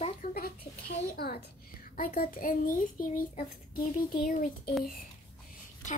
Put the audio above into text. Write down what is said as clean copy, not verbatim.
Welcome back to K-Art. I got a new series of Scooby-Doo, which is